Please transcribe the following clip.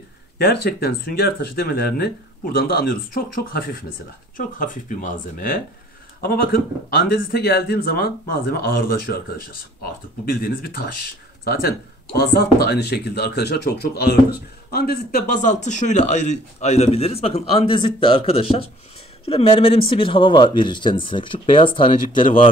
Gerçekten sünger taşı demelerini buradan da anlıyoruz. Çok çok hafif mesela. Çok hafif bir malzeme. Ama bakın andezite geldiğim zaman malzeme ağırlaşıyor arkadaşlar. Artık bu bildiğiniz bir taş. Zaten bazalt da aynı şekilde arkadaşlar çok çok ağırdır. Andezitle bazaltı şöyle ayırabiliriz. Bakın andezit de arkadaşlar şöyle mermerimsi bir hava verir kendisine. Küçük beyaz tanecikleri var.